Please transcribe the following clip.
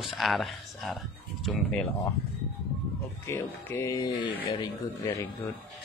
ស្អាតស្អាតជុំគ្នាល្អ។ OK, very good, very good.